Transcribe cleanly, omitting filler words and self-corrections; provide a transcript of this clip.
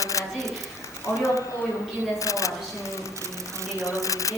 까지 어렵고 용기 내서 와주신 우리 관객 여러분께.